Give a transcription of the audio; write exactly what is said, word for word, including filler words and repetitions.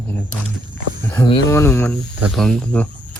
વેરવાનું મન થતું.